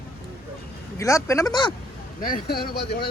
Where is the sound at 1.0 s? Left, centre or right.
Centre.